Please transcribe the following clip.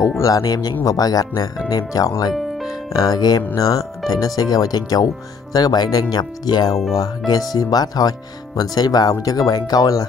Là anh em nhấn vào ba gạch nè, anh em chọn là game nó thì nó sẽ ra vào trang chủ. Sau các bạn đăng nhập vào Genshin Impact thôi. Mình sẽ vào mình cho các bạn coi là.